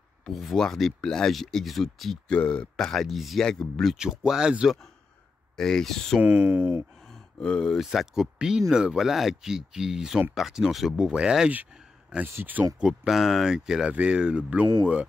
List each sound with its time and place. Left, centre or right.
0.2 s speech: centre
2.3 s speech: centre
4.0 s speech: centre
5.6 s speech: centre
6.2 s speech: right
7.3 s speech: centre
12.4 s speech: right
12.8 s speech: centre